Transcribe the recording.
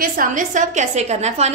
के सामने सर्व कैसे करना है।